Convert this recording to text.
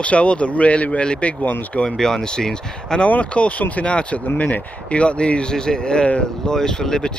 Also other really, really big ones going behind the scenes. And I want to call something out at the minute. You got these, is it Lawyers for Liberty?